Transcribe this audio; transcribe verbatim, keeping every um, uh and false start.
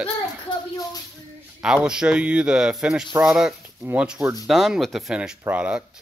Little cubby holes for your I will show you the finished product once we're done with the finished product.